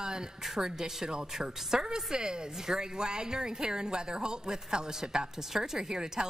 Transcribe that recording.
Traditional church services. Greg Wagner and Karen Weatherholt with Fellowship Baptist Church are here to tell